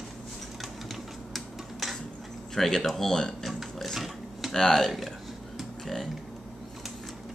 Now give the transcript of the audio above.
Try to get the hole in place here. Ah, there we go. Okay.